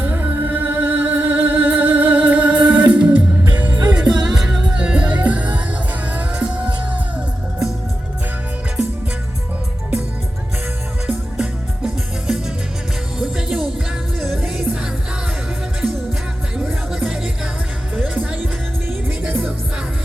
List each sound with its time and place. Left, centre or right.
0.0 s music: right
3.8 s music: centre
11.0 s music: centre
13.1 s music: centre
16.6 s music: centre